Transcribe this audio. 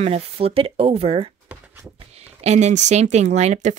I'm going to flip it over, and then same thing, line up the